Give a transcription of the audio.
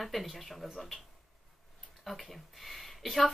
Bin ich ja schon gesund. Okay. Ich hoffe,